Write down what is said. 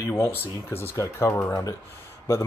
You won't see because it's got a cover around it, but the